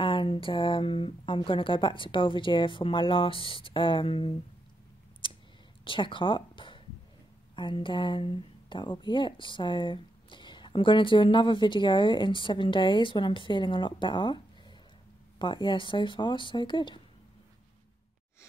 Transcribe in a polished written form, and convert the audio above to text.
And I'm going to go back to Belvedere for my last checkup, and then that will be it. So I'm going to do another video in 7 days when I'm feeling a lot better. But yeah, so far so good.